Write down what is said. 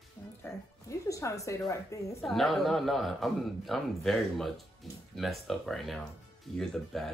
Okay. You're just trying to say the right thing. It's all right, No. I'm very much messed up right now. You're the baddest.